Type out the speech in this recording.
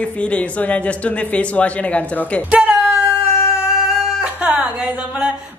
Feel ചെയ്യും. So ഞാൻ just ഒന്ന് ഫേസ് വാഷ് ചെയ്യണ കാണിച്ചത്. ഓക്കെ ഗൈസ്, നമ്മളെ